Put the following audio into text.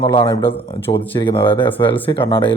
എന്നുള്ളതാണ് ഇവിടെ ചോദിച്ചിരിക്കുന്നത്. അതായത് SSLC കർണാടകയിൽ.